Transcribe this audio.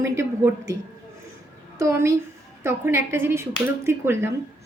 ভর্তি। তো আমি তখন একটা জিনিস উপলব্ধি করলাম।